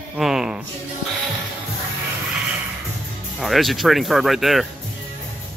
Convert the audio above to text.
Oh, there's your trading card right there.